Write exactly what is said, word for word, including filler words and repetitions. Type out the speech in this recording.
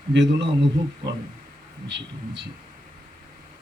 বেদনা অনুভব করেন, আমি সেটা বুঝি।